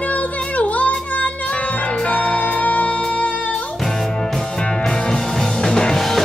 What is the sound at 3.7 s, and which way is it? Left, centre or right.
Music, centre.